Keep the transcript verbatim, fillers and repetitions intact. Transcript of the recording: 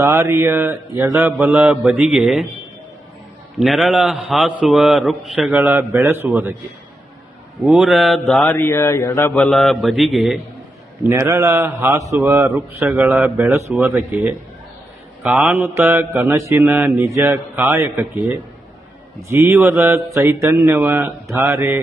ದಾರಿಯ ಎಡಬಲ ಬದಿಗೆ ನೆರಳ ಹಾಸುವ ವೃಕ್ಷಗಳ ಬೆಳೆಸುವುದಕ್ಕೆ, ಊರ ದಾರಿಯ ಎಡಬಲ ಬದಿಗೆ ನೆರಳ ಹಾಸುವ ವೃಕ್ಷಗಳ ಬೆಳೆಸುವುದಕ್ಕೆ, ಕಾಣುತ ಕನಸಿನ ನಿಜ ಕಾಯಕಕ್ಕೆ ಜೀವದ ಚೈತನ್ಯವ ಧಾರೆ.